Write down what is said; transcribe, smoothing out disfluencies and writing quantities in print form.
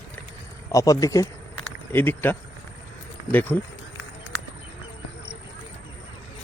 অপরদিকে এই দিকটা দেখুন।